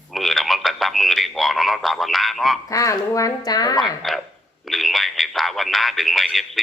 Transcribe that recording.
มือน่ะมันก็ซ้ำมือเลขออกเนาะเนาะสาวนาเนาะ ค่ะลุงวันจ้า เพราะว่าดึงไว้ให้สาวนาดึงไว้ FC